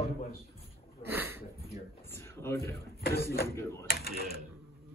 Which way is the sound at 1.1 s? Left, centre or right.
Centre.